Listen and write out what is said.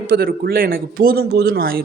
முடிப்பதற்குள்ளே எனக்கு போதும் போதும்னு ஆயிடுது.